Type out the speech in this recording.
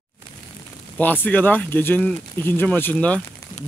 Pasliga'da gecenin ikinci maçında.